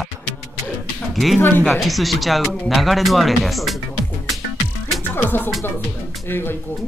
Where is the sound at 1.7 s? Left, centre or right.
Centre.